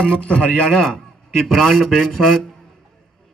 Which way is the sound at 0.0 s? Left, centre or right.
Left.